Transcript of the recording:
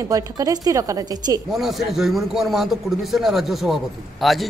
ବୈଠକରେ ସ୍ଥିର କରାଯାଇଛି। ମୋ ନାଁ ଶ୍ରୀ ଜୟମଣି କୁମାର ମହାନ୍ତ, କୁଡ଼ମୀ ସେନା ରାଜ୍ୟ ସଭାପତି। ଆଜି।